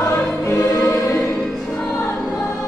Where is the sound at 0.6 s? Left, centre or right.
Left.